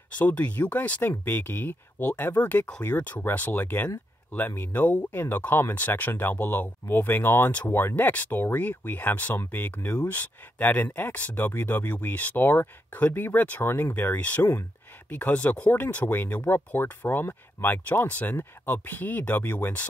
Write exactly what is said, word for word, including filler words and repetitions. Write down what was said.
So do you guys think Big E will ever get cleared to wrestle again? Let me know in the comment section down below. Moving on to our next story, we have some big news that an ex-W W E star could be returning very soon, because according to a new report from Mike Johnson of P W Insider,